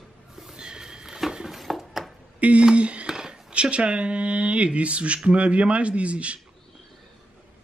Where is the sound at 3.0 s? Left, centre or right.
Centre.